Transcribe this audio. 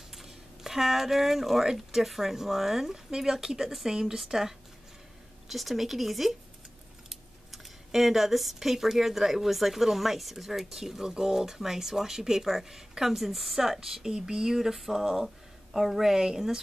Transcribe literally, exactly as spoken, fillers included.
Pattern or a different one. Maybe I'll keep it the same just to just to make it easy. And uh, this paper here that I was like little mice. It was very cute little gold mice washi paper. Comes in such a beautiful array. And this